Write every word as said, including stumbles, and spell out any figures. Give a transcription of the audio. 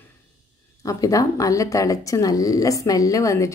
അപ്പോൾ ഇതാ നല്ല തിളച്ച് നല്ല സ്മെല്ല് വന്നിട്ട്.